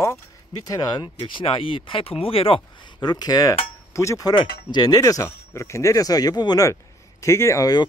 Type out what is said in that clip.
밑에는 역시나 이 파이프 무게로 이렇게 부직포를 이제 내려서 이렇게 내려서 이 부분을 요.